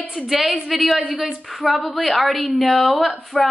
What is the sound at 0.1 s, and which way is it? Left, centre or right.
Speech, centre.